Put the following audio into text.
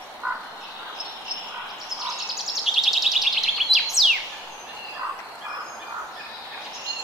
(no speech)